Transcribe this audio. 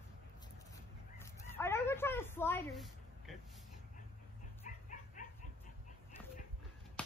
Alright, I'm gonna try the sliders. Okay.